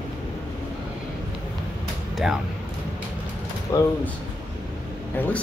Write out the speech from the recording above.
Down. Close. It looks